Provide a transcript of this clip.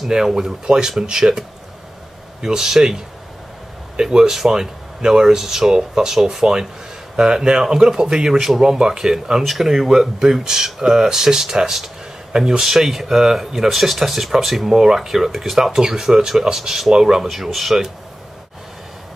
Now with the replacement chip, you'll see it works fine, no errors at all, that's all fine. Now I'm going to put the original ROM back in. I'm just going to boot SysTest, and you'll see, you know, SysTest is perhaps even more accurate because that does refer to it as slow RAM, as you'll see.